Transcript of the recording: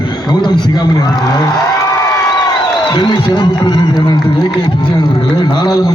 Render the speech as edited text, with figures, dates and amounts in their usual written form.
கௌதம் சிகாமணி அவர்களே, டெல்லி சிறப்பு பிரதிநிதி அண்ணன் திரு AK Vijayan அவர்களே, நாடாளுமன்ற.